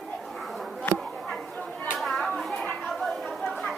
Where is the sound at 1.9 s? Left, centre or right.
Centre.